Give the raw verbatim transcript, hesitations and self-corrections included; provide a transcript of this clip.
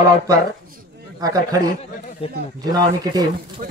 All out पर आकर खड़ी जुनावनी की टीम।